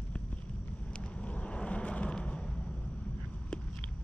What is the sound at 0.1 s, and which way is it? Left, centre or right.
Vehicle, left.